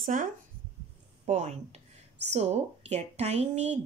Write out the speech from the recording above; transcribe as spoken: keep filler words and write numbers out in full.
A point. So a tiny.